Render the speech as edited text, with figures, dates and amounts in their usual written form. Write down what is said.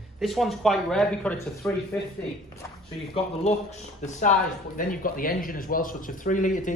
This one's quite rare because it's a 350. So you've got the looks, the size, but then you've got the engine as well. So it's a 3 litre.